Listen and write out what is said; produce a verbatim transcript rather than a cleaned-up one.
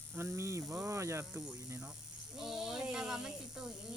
มันมีบ่ยาตุ๋ยนี่เนาะ นี่แต่ว่ามันสิตุย.